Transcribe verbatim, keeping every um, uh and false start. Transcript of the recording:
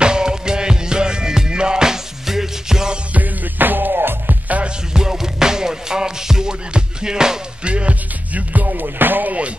Dog ain't nothing nice, bitch. Jumped in the car, asked me where we going. I'm Shorty the pimp, bitch. You going hoeing.